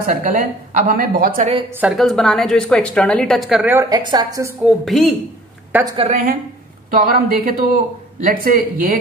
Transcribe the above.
Circle है। अब हमें बहुत सारे सर्कल्स बनाने हैं जो इसको एक्सटर्नली टच कर रहे हैं और एक्स एक्सिस को भी टच कर रहे हैं। तो अगर हम देखें तो लेट से ये।